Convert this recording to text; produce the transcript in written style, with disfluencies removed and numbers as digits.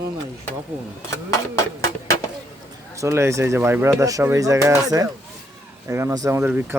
চলে এসেছে এই যে ভাই ব্রাদার সব এই জায়গায় আছে। এখানে হচ্ছে আমাদের বিখ্যাত।